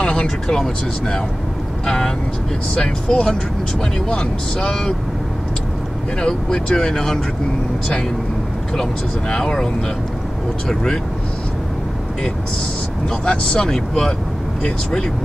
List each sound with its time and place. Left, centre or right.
0.0 s speech: centre
6.2 s speech: left
9.3 s speech: left
10.7 s speech: centre
13.2 s speech: centre